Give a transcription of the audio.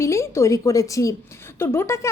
মিলেই তৈরি করেছি। তো ডোটাকে।